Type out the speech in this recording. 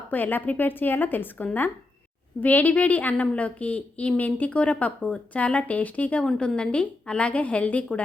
పప్పు ఎలా ప్రిపేర్ చేయాలో తెలుసుకుందాం. వేడివేడి అన్నంలోకి ఈ మెంతికూర పప్పు చాలా టేస్టీగా ఉంటుందండి, అలాగే హెల్దీ కూడా.